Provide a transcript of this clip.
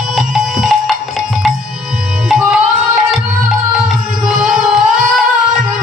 Gour Gour Gour.